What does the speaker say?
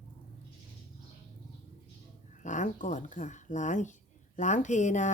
ล้างก่อนค่ะ ล้างเทน้